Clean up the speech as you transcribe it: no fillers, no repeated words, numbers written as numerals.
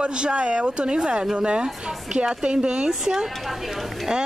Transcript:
Já é outono e inverno, né? Que é a tendência.